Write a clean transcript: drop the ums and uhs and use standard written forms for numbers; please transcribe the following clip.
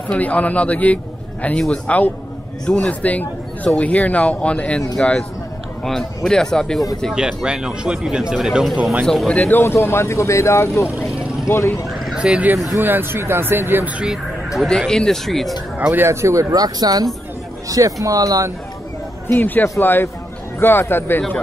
Definitely on another gig, and he was out doing his thing. So we're here now on the ends, guys. On where they are big up the thing. Yeah, right now, show people them say where the downtown Montego. So with the downtown Montego Bay dog, look, Gully, St. James Union Street and St. James Street, we're there in the streets. And we're there chill with Roxanne, Chef Marlon, Team Chef Life, Garth Adventure.